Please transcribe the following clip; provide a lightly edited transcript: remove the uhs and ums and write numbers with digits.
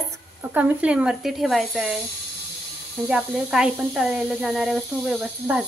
कमी फ्लेमवरती ठेवायचं आहे, म्हणजे आपले काही पण तळलेलं जाणाऱ्या वस्तू व्यवस्थित भाजल्या.